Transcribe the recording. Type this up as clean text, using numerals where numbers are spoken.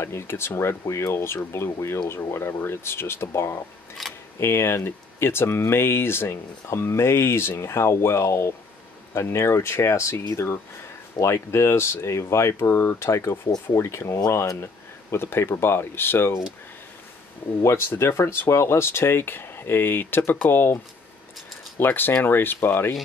You get some red wheels or blue wheels or whatever, it's just a bomb. And it's amazing, amazing how well a narrow chassis, either like this, a Viper, Tyco 440, can run with a paper body. So what's the difference? Well, let's take a typical Lexan race body.